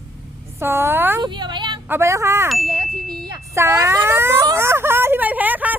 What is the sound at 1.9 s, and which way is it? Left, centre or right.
Speech, right.